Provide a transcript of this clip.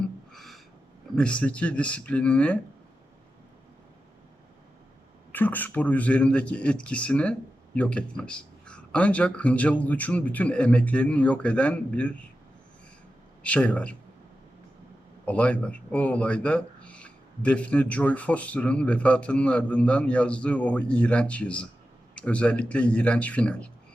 Mesleki disiplinini Türk sporu üzerindeki etkisini yok etmez. Ancak Hıncal Uluç'un bütün emeklerini yok eden bir şey var. Olay var. O olayda Defne Joy Foster'ın vefatının ardından yazdığı o iğrenç yazı. Özellikle iğrenç final.